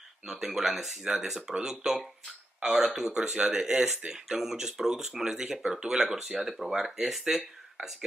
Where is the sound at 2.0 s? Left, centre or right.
Centre.